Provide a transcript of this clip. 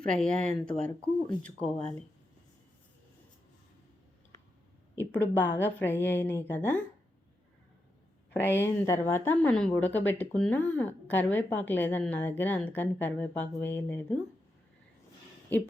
Fry అయ్యేంత వరకు ఉంచుకోవాలి. ఇప్పుడు బాగా ఫ్రై అయినాయి కదా. ఫ్రై అయిన తర్వాత మనం ఉడకబెట్టుకున్న కరివేపాకు లేదని నా దగ్గర, అందుకని కరివేపాకు వేయలేదు.